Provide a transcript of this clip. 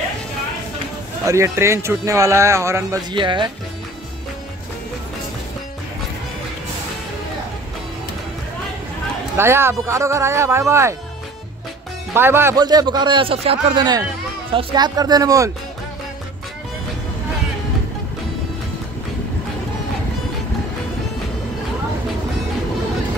और ये ट्रेन छूटने वाला है, हॉर्न बज गया है। राया बोकारो का राया, bye bye bye bye बोल दे बोकारो यार, सब्सक्राइब कर देने, सब्सक्राइब कर देने बोल।